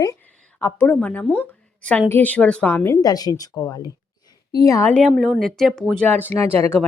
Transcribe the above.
అప్పుడు మనము సంగేశ్వర స్వామిని దర్శించుకోవాలి. ఈ ఆలయంలో నిత్య పూజార్చన జరగవండి.